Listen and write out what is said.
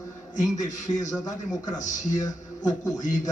Em defesa da democracia ocorrida.